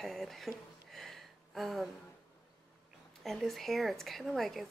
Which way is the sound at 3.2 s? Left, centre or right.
Centre.